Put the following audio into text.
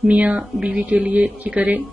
मियाँ बीवी के लिए ये करे।